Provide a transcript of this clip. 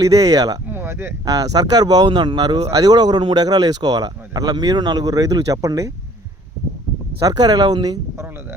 ఇదే వేయాలా? అదే. సర్కార్ బాగుంది అంటున్నారు, అది కూడా ఒక 2-3 ఎకరాలు వేసుకోవాలా. అట్లా మీరు నలుగురు రైతులకు చెప్పండి. సర్కార్ ఎలా ఉంది? పర్వాలేదు.